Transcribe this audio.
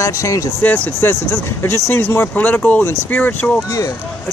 Change, it's this, it's this, it's this. It just seems more political than spiritual. Yeah.